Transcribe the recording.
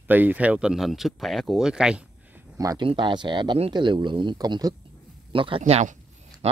Tùy theo tình hình sức khỏe của cái cây mà chúng ta sẽ đánh cái liều lượng công thức nó khác nhau.